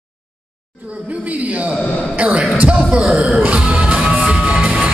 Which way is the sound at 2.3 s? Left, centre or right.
Right.